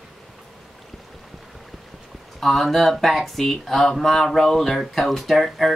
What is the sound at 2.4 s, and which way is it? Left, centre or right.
Speech, centre.